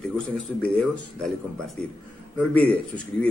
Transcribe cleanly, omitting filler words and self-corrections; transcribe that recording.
Te gustan estos videos, dale compartir. No olvides suscribirte.